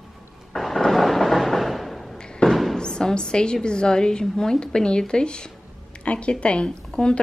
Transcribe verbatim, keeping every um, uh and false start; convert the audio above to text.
São seis divisórias muito bonitas. Aqui tem